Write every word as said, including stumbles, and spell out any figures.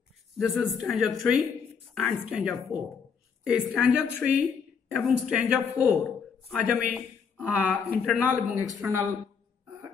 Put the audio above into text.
This is stanza three and stanza four. এই স্ট্যাঞ্জা three এবং স্ট্যাঞ্জা four আজ আমি ইন্টারনাল এবং এক্সটার্নাল।